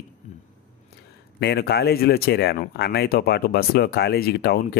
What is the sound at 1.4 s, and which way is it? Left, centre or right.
Speech, left.